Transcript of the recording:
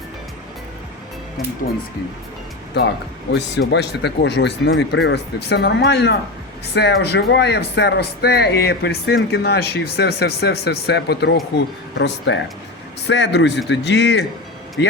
Кантонський. Так, ось все, бачите, також ось нові прирости. Все нормально, все оживає, все росте, і апельсинки наші, і все, все, все, все, все потроху росте. Все, друзі, тоді. Я